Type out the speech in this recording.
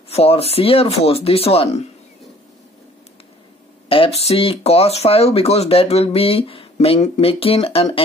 For shear force, this one FC cos phi, because that will be making an